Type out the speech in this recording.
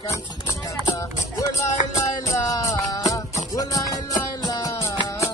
Lai lai la, lai lai la.